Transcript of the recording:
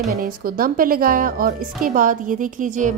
मैंने इसको दम पे लगाया और इसके बाद ये देख लीजिए।